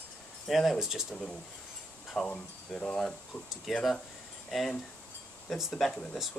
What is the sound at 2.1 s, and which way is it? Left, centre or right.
Speech, centre.